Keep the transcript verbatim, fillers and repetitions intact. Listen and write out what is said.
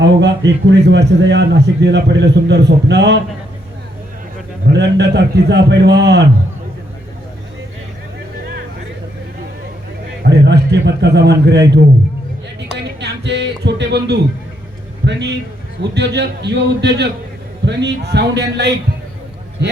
अवघा एकोणीस वर्षाचा या नाशिक जिल्हा पडेल सुंदर स्वप्न. बलदंड ताकदीचा पैलवान आणि राष्ट्रीय पदकाचा मानकरी आहे तो. या ठिकाणी आमचे छोटे बंधू प्रणीत उद्योजक, युवा उद्योजक प्रणीत sound and light.